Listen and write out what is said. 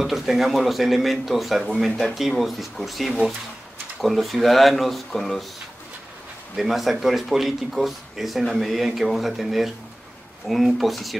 Nosotros tengamos los elementos argumentativos, discursivos, con los ciudadanos, con los demás actores políticos, es en la medida en que vamos a tener un posicionamiento.